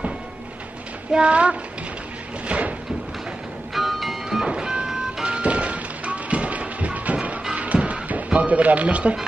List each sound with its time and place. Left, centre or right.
1.1 s speech: right
2.4 s cupboard open or close: right
3.7 s music: centre
4.5 s music: centre
5.2 s music: right